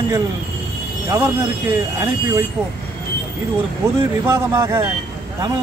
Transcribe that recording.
நாங்கள் கவர்னருக்கு அனுப்பி வைப்போம். இது ஒரு பொது விவாதமாக தமிழ்.